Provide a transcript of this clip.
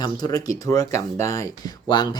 ทำธุรกิจธุรกรรมได้ วางแผ